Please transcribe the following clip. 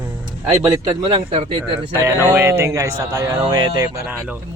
Ay, baliktad mo lang, 30, 37. Tayo ng wedding guys, tayo ng wedding, manalo.